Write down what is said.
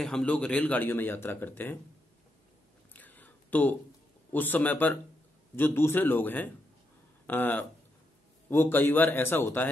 हम लोग रेलगाड़ियों में यात्रा करते हैं तो उस समय पर जो दूसरे लोग हैं वो कई बार ऐसा होता है।